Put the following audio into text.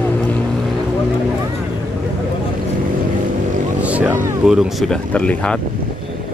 Siap, burung sudah terlihat.